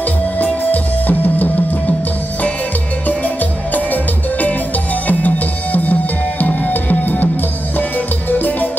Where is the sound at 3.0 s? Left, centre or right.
Left.